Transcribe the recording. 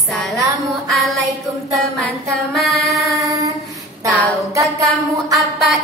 Assalamualaikum teman-teman. Tahukah kamu apa